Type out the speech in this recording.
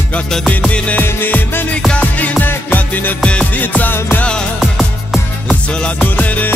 Gata din mine, nimeni ca tine, ca tine, fetița mea. Însă la durere.